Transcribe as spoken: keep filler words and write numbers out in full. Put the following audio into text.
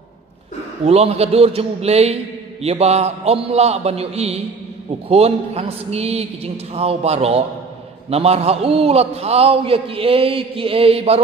Ulong kadur jung ublei yeba omla ban yo i ukon phangsngi ki jing thau baro namar ha u la thau ya ki e ki e baro.